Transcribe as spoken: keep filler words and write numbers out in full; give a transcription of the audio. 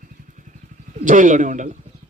జైల్లోనే ఉండాలి.